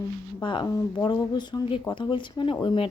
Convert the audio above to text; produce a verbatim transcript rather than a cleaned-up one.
বা বড়োবাবুর সঙ্গে কথা বলছি মানে ওই।